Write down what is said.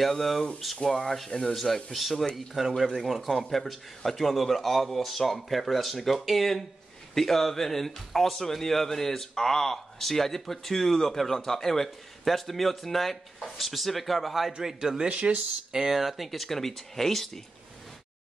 Yellow squash and those like Priscilla kind of whatever they want to call them peppers. I threw on a little bit of olive oil, salt, and pepper. That's going to go in the oven, and also in the oven is, see, I did put two little peppers on top. Anyway, that's the meal tonight. Specific carbohydrate, delicious, and I think it's going to be tasty.